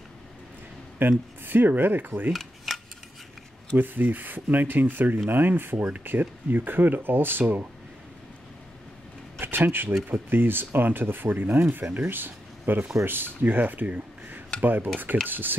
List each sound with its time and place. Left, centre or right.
1.0 s speech: right
2.3 s cutlery: centre
3.7 s speech: right
9.4 s speech: right